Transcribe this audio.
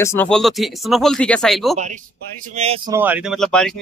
Snowfall तो थी, snowfall थी क्या साहिल वो? बारिश में स्नो आ रही थी, मतलब बारिश।